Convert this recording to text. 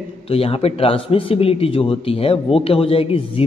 तो यहाँ पे ट्रांसमिसिबिलिटी जो होती है वो क्या हो जाएगी?